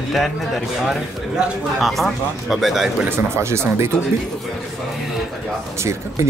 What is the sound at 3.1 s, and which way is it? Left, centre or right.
Speech, right.